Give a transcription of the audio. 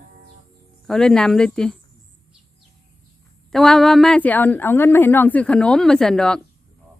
เขาเลยนำเลยติ แต่ว่ามาสิเอาเงินมาให้น้องซื้อขนมมาสั่นดอก